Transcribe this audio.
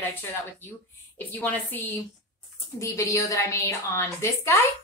I'd share that with you. If you want to see the video that I made on this guy,